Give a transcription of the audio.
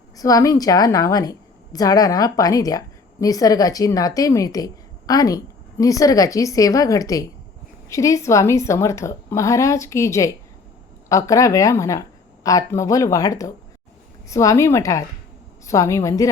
स्वामींच्या नावाने झाडांना पाणी द्या. निसर्गाची नाते मिळते आणि निसर्गाची सेवा घडते. श्री स्वामी समर्थ महाराज की जय 11 वेळा म्हणा, आत्मबल वाढतं. स्वामी मठात, स्वामी मंदिरात.